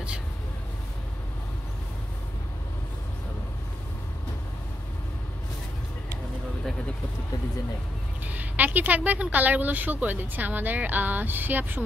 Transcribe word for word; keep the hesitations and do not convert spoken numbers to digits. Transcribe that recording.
একই থাকবে। এখন কালারগুলো শো করে দিচ্ছে আমাদের শিহাব।